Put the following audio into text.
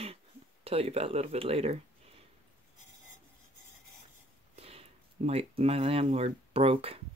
Tell you about it a little bit later. My landlord broke.